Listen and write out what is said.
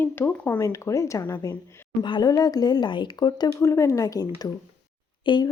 কিন্তু কমেন্ট করে জানাবেন। ভালো লাগলে লাইক করতে ভুলবেন না কিন্তু। এই।